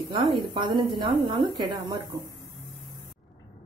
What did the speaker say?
இது 15 நாள்னாலும் கெடாமல் இருக்கும்.